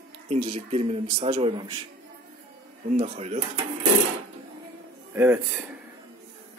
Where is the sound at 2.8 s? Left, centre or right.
Right.